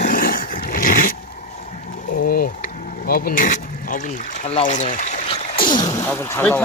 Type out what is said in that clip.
오, 압은 잘 나오네. 압은 잘 나와.